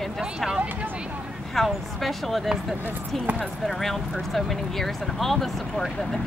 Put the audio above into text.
And just how special it is that this team has been around for so many years and all the support that the